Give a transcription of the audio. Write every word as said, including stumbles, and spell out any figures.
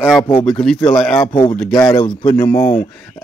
Alpo because he felt like Alpo was the guy that was putting him on.